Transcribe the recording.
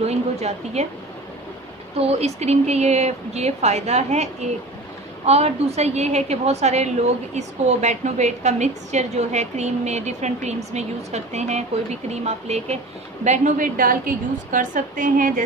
Glowing हो जाती है। तो इस क्रीम के ये फ़ायदा है एक। और दूसरा ये है कि बहुत सारे लोग इसको बेटनोवेट का मिक्सचर जो है क्रीम में, डिफरेंट क्रीम्स में यूज़ करते हैं। कोई भी क्रीम आप लेके बेटनोवेट डाल के यूज़ कर सकते हैं।